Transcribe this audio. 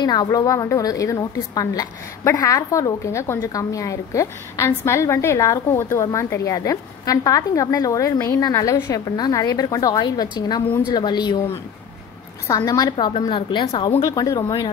நான் அவ்வளோவா வந்துட்டு ஒரு எதுவும் நோட்டீஸ் பண்ணல. But hair fall ஓகேங்க, கொஞ்சம் கம்மியாக இருக்குது. அண்ட் ஸ்மெல் வந்துட்டு எல்லாருக்கும் ஒத்து வருமானு தெரியாது. அண்ட் பார்த்தீங்க அப்படின்னா இதில் ஒரே மெயினாக நல்ல விஷயம் எப்படின்னா, நிறைய பேருக்கு வந்துட்டு ஆயில் வச்சிங்கன்னா மூஞ்சில் வலியும், ஸோ அந்த மாதிரி ப்ராப்ளம்லாம் இருக்கு இல்லையா? ஸோ அவங்களுக்கு வந்துட்டு ரொம்பவே